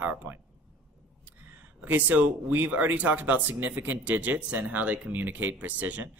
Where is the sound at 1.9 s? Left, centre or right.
Right.